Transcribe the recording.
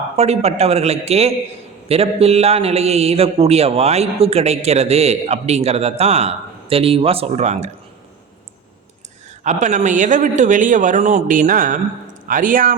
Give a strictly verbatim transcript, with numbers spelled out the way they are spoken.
அப்படிப்பட்டவர்களுக்கே பிறப்பில்லா நிலையை எய்தக்கூடிய வாய்ப்பு கிடைக்கிறது அப்படிங்கிறத தான் தெளிவாக சொல்கிறாங்க. அப்போ நம்ம எதை விட்டு வெளியே வரணும் அப்படின்னா, அறியாமை.